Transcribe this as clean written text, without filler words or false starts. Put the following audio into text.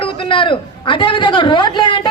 అడుగుతున్నారు. అదే విధంగా రోడ్లు అంటే.